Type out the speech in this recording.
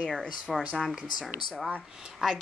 As far as I'm concerned. So I